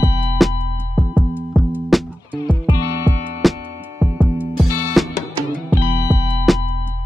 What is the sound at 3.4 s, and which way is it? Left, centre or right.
Music, centre.